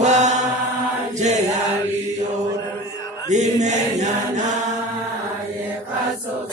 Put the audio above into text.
Wanje aliyo limenya naye.